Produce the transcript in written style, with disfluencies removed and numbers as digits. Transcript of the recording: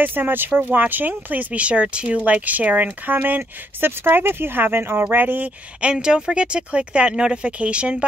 Thanks so much for watching. Please be sure to like, share, and comment. Subscribe if you haven't already. And don't forget to click that notification button.